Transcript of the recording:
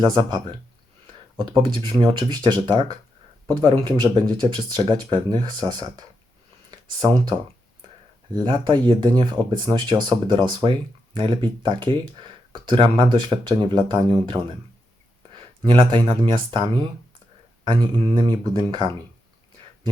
Dla zabawy? Odpowiedź brzmi oczywiście, że tak, pod warunkiem, że będziecie przestrzegać pewnych zasad. Są to: lataj jedynie w obecności osoby dorosłej, najlepiej takiej, która ma doświadczenie w lataniu dronem. Nie lataj nad miastami ani innymi budynkami. Nie.